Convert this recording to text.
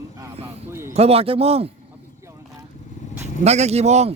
บ่าวตุ้ย คอยบอกจักโมง Official นะคะ นัดกันกี่โมง